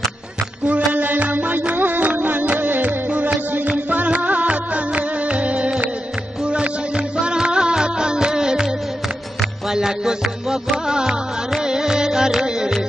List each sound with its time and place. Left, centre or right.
0.7 s music: right
9.7 s music: centre